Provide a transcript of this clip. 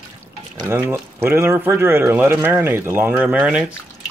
And then put it in the refrigerator and let it marinate. The longer it marinates,